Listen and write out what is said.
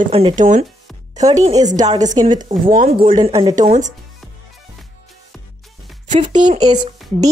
Undertone. 13 is dark skin with warm golden undertones. 15 is